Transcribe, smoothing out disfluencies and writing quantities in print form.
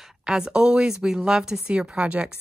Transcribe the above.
As always, we love to see your projects.